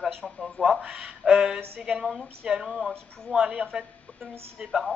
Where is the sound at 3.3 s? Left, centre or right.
Right.